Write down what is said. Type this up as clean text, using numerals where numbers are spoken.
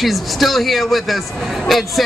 She's still here with us. It's